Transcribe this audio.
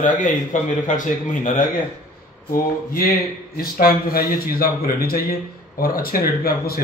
रह गया ईद का, मेरे ख्याल से एक महीना रह गया, तो ये इस टाइम जो है ये चीज़ आपको लेनी चाहिए और अच्छे रेट पे आपको।